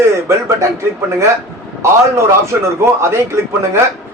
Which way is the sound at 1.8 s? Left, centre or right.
Right.